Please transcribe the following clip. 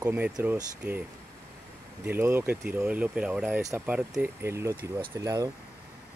Metros que de lodo que tiró el operador a esta parte, él lo tiró a este lado.